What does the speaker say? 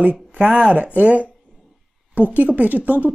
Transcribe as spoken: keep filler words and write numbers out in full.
Falei, cara, é... Por que que eu perdi tanto